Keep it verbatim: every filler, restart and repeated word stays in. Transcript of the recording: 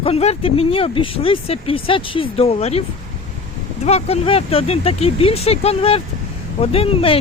Конверти мені обійшлися п'ятдесят шість доларів. Два конверти, один такий більший конверт, один менший.